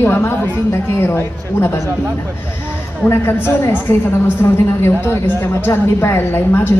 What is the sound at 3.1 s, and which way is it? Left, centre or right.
A woman's voice, left.